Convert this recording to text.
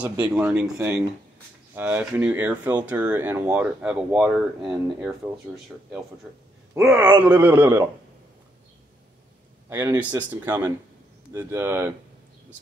A big learning thing. I have a new air filter and water. I have a water and air filters. I got a new system coming that is